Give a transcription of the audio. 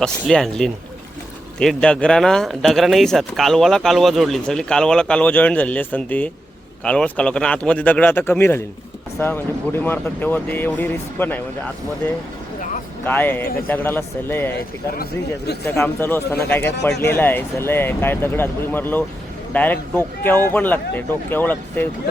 कसली आणली न. ते डगराना डगराना सात कालवाला कालवा जोडली, सगळी कालवाला कालवा जॉईंट झालेली असतात ती कालवाच कालवा, कारण आतमध्ये दगड आता कमी राहिली. असा म्हणजे बुडी मारतात तेव्हा ते एवढी रिस्क पण आहे, म्हणजे आतमध्ये काय आहे का दगडाला सलय आहे ते, कारण ब्रिज आहे, ब्रिजचं काम चालू असताना काय काय पडलेलं आहे, सलय आहे, काय दगडात बुडी मारलो डायरेक्ट डोक्यावर पण लागते, डोक्यावर लागते कुठं.